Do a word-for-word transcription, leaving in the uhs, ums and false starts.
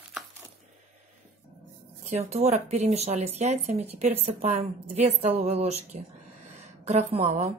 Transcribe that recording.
Все, творог перемешали с яйцами. Теперь всыпаем две столовые ложки крахмала.